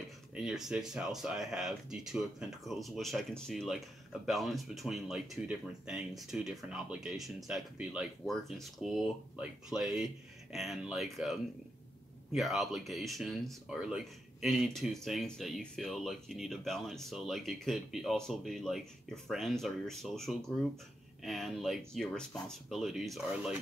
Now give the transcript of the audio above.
In your sixth house, I have the Two of Pentacles, which I can see like a balance between like two different things, two different obligations. That could be like work and school, like play and like your obligations, or like any two things that you feel like you need to balance. So like it could be also be like your friends or your social group and like your responsibilities, or like